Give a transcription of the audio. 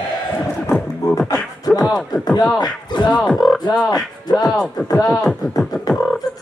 Yo, yo, yo, yo, yo, yo.